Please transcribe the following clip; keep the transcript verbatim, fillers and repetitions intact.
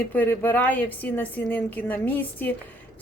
Перебирає всі насінинки на місці.